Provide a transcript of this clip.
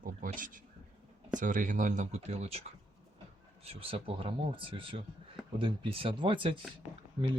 Побачить. Це оригінальна бутилочка. Все по грамовці, все. 1,50 20 мл.